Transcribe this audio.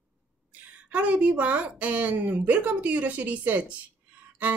Hello everyone and welcome to Yuroshi Research.